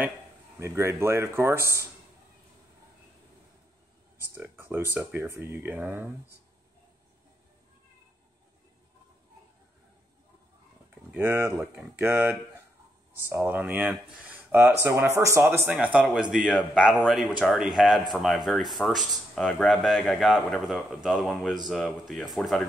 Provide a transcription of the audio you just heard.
Mid-grade blade, of course. Just a close up here for you guys. Looking good, looking good. Solid on the end. So when I first saw this thing, I thought it was the Battle Ready, which I already had for my very first grab bag I got, whatever the other one was with the 45